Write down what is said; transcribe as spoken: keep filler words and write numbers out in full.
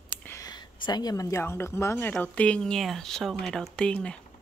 Sáng giờ mình dọn được mớ ngày đầu tiên nha, show ngày đầu tiên nè.